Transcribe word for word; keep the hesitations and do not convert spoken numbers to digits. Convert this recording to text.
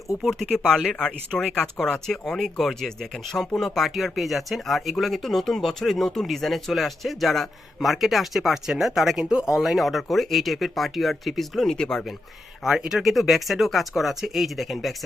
উপর থেকে পার্লের আর স্টোনের কাজ করা আছে, অনেক গর্জিয়াস। দেখেন, সম্পূর্ণ পার্টি ওয়্যার পেয়ে যাচ্ছেন। আর এগুলো কিন্তু নতুন বছরের নতুন ডিজাইনে চলে আসছে। যারা মার্কেটে আসতে পারছেন না, তারা কিন্তু অনলাইনে অর্ডার করে এই টাইপের party wear three পিসগুলো নিতে পারবেন। আর এটার কিন্তু ব্যাক সাইডেও কাজ করা আছে। এই যে দেখেন ব্যাক।